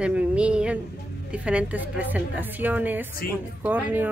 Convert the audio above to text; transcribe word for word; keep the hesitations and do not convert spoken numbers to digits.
De Mimi en diferentes presentaciones, Sí. Unicornio.